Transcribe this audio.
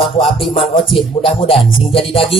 Ku abdi Mang Ocit, mudah-mudahan sing jadi daging.